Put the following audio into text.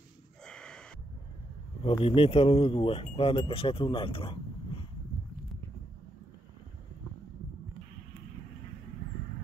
Probabilmente erano due, qua ne è passato un altro.